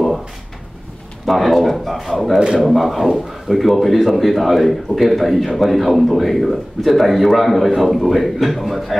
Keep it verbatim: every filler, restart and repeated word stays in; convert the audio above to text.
喎，馬口。白口。第一場馬口，佢叫我俾啲心機打你，我驚第二場開始唞唔到氣㗎啦，即係第二 round 就可以唞唔到氣。咁啊睇。